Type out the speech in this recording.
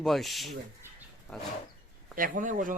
বয়স। জি ভাই। আচ্ছা। এখনই ওজন।